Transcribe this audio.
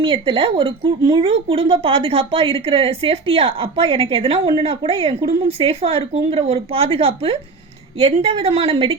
ஒரு முழு குடும்ப பாதுகாப்பாக இருக்கிற சேஃப்டியாக, அப்பா எனக்கு எதனா ஒன்றுனா கூட என் குடும்பம் சேஃபாக இருக்குங்கிற ஒரு பாதுகாப்பு, எந்த விதமான.